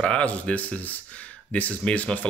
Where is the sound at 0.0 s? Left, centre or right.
Centre.